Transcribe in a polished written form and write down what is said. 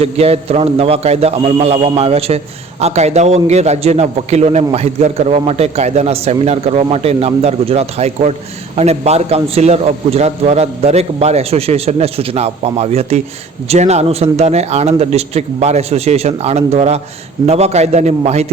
જગ્યાએ ત્રણ નવા કાયદા અમલમાં લાવવામાં આવ્યા છે. આ કાયદાઓ અંગે રાજ્યના વકીલોને માહિતગાર કરવા માટે કાયદાના સેમિનાર કરવા માટે નામદાર ગુજરાત હાઈકોર્ટ અને બાર કાઉન્સિલ ઓફ ગુજરાત દ્વારા દરેક બાર એસોસિએશનને સૂચના આપવામાં આવી હતી, જેના અનુસંધાને Anand district bar association Anand દ્વારા નવા કાયદાની માહિતી.